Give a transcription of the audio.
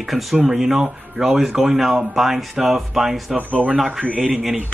Consumer, you know, you're always going out buying stuff, buying stuff, but we're not creating anything.